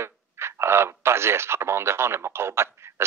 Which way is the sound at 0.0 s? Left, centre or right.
Right.